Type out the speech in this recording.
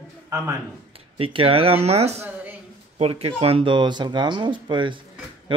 A mano. Y que haga más, porque cuando salgamos, pues.